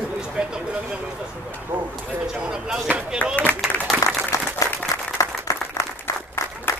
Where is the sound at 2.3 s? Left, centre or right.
Centre.